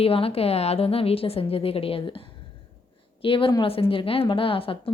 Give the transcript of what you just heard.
அது வந்து நான் வீட்டில் செஞ்சதே கிடையாது. கேழ்வரகு மாவு செஞ்சுருக்கேன். இது மட்டும் சத்து.